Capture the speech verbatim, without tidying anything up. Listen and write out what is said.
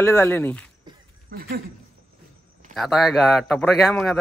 आले झाले नाही. आता काय गा टपर घ्या मग आता.